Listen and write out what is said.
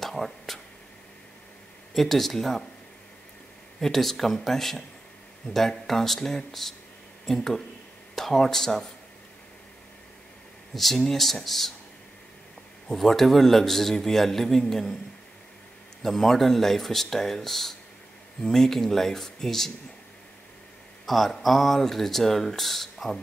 Thought. It is love, it is compassion that translates into thoughts of geniuses. Whatever luxury we are living in, the modern lifestyles making life easy, are all results of